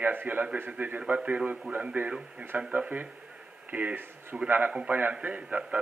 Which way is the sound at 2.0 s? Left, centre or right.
Right.